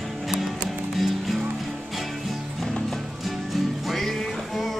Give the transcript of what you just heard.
Waiting for.